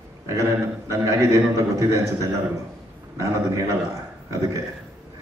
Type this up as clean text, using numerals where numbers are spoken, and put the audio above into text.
ಯಾಕಂದರೆ ನನಗಾಗಿದ್ದೇನು ಅಂತ ಗೊತ್ತಿದೆ ಅನ್ಸುತ್ತೆ ಎಲ್ಲರಿಗೂ, ನಾನು ಅದನ್ನು ಹೇಳಲ್ಲ ಅದಕ್ಕೆ.